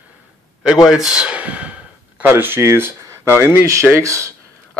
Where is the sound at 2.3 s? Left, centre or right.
Right.